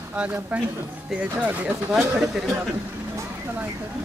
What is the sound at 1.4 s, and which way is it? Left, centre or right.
Speech, centre.